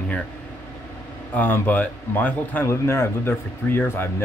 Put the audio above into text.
Here. But my whole time living there, I've lived there for 3 years. I've